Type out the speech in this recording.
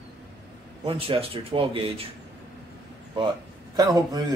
Winchester 12 gauge, but kind of hope maybe.